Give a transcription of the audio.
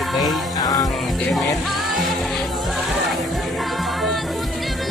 Okay, ang DML.